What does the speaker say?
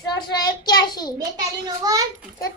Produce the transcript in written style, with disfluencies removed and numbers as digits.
1681. 42 નો વર્ગ.